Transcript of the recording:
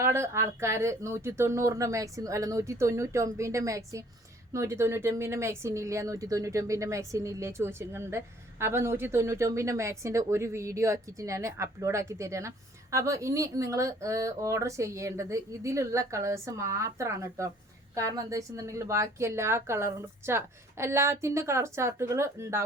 ആൾക്കാർ 190-ന്റെ മാക്സി അല്ല 199-ന്റെ മാക്സി, 199-ന്റെ മാക്സിൻ ഇല്ല, 199-ന്റെ മാക്സിൻ ഇല്ലേ ചോദിച്ചിട്ടുണ്ട്. അപ്പോൾ 199-ന്റെ മാക്സിന്റെ ഒരു വീഡിയോ ആക്കിയിട്ട് ഞാൻ അപ്ലോഡ് ആക്കി തരണം. അപ്പോൾ ഇനി നിങ്ങൾ ഓർഡർ ചെയ്യേണ്ടത് ഇതിലുള്ള കളേഴ്സ് മാത്രമാണ് കേട്ടോ. കാരണം എന്താ വെച്ചിട്ടുണ്ടെങ്കിൽ ബാക്കി എല്ലാ കളർ എല്ലാത്തിന്റെ കളർ ചാർട്ടുകൾ ഉണ്ടാവും.